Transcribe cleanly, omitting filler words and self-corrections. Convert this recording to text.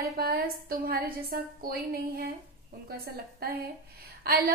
पास तुम्हारे जैसा कोई नहीं है, उनको ऐसा लगता है। I love.